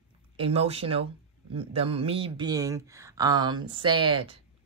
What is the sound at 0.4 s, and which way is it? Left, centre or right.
Speech, centre.